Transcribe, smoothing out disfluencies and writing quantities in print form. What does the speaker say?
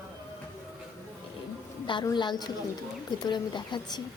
দারুণ লাগছে কিন্তু, ভেতরে আমি দেখাচ্ছি।